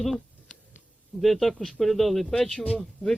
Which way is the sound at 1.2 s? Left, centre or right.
Centre.